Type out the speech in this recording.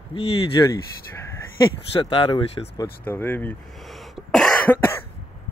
Widzieliście. Przetarły się z pocztowymi.